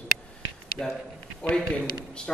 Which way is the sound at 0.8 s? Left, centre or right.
Centre.